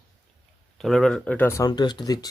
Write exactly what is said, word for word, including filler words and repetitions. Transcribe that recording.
চলো এবার এটা সাউন্ড টেস্ট দিচ্ছি।